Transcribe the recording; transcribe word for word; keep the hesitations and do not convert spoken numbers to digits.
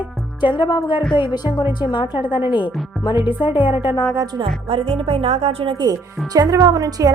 చంద్రబాబు గారితో ఈ విషయం గురించి మాట్లాడతానని మరి డిసైడ్ అయ్యారట నాగార్జున. మరి దీనిపై నాగార్జునకి చంద్రబాబు నుంచి.